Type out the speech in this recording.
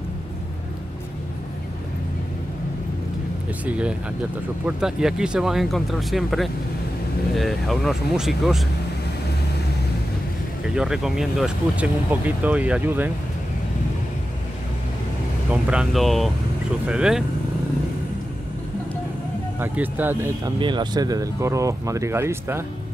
Que sigue abierta su puerta, y aquí se van a encontrar siempre a unos músicos que yo recomiendo escuchen un poquito y ayuden comprando su CD. Aquí está también la sede del coro madrigalista.